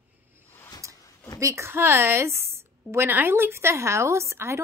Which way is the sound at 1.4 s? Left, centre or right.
Right.